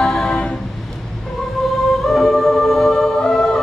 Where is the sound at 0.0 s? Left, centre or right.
Centre.